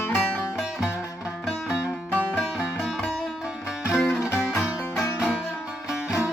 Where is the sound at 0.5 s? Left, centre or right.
Centre.